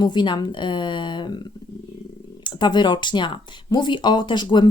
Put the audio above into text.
Mówi nam ta wyrocznia? Mówi o też głębokim.